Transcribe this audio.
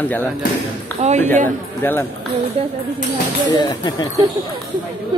Jalan. Oh iya. Jalan. Ya udah, saya di sini aja. Iya.